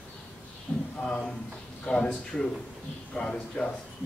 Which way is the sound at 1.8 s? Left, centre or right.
Centre.